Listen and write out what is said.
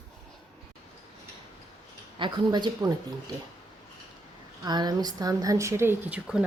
এখন বাজে 2:45, আর আমি স্নান ধান সেরে এই কিছুক্ষণ।